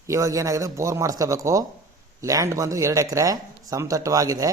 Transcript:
ಇವಾಗ ಏನಾಗಿದೆ, bore ಮಾಡಿಸ್ಕೋಬೇಕು. Land ಬಂದು 2 ಎಕರೆ ಸಮತಟ್ಟವಾಗಿದೆ.